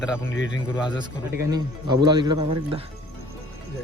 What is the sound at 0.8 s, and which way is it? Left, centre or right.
A man's voice, centre.